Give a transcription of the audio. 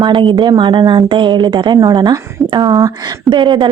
ಮಾಡಂಗಿದ್ರೆ ಮಾಡೋಣ ಅಂತ ಹೇಳಿದ್ದಾರೆ, ನೋಡೋಣ. ಬೇರೆದೆಲ್ಲ.